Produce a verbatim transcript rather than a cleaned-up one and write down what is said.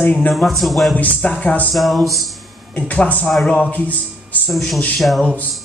No matter where we stack ourselves in class hierarchies, social shelves.